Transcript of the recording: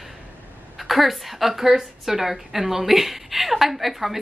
A curse so dark and lonely. I promise.